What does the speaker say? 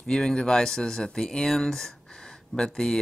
Viewing devices at the end, but the